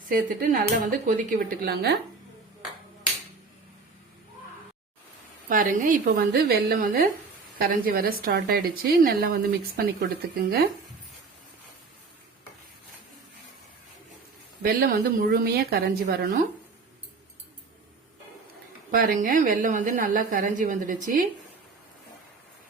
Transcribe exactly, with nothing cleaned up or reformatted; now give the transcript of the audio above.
சேர்த்துட்டு நல்லா வந்து கொதிக்க விட்டுக்கலாங்க. பாருங்க, இப்போ வந்து வெல்லம் வந்து கரைஞ்சி வர ஸ்டார்ட் ஆயிடுச்சு. நல்லா வந்து மிக்ஸ் பண்ணி கொடுத்துக்குங்க. வெல்லம் வந்து முழுமையாக கரைஞ்சி வரணும். பாருங்க, வெல்லம் வந்து நல்லா கரைஞ்சி வந்துடுச்சு.